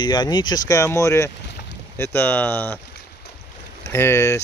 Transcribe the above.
Ионическое море, это